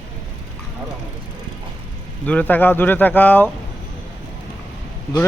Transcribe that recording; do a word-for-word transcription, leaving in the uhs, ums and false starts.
দূরে তাকাও, দূরে তাকাও, দূরে।